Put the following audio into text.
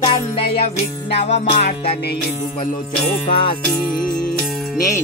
ತಂದೆಯ ವಿಘ್ನವ ಮಾಡ್ತಾನೆ ಇದು ಬಲು ಚೌಕಾಸಿ.